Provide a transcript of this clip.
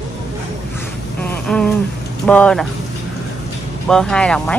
Bơ nè, bơ 2 đồng mấy.